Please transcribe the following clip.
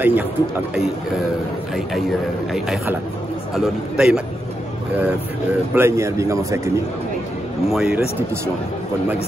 Ay ñaxtu ak ay xalaat. Alors tey nag, plénière bi nga ma fekk ni mooy restitution bi. Kon Macky.